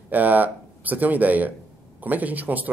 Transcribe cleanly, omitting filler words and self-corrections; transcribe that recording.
Pra você ter uma ideia, como é que a gente constrói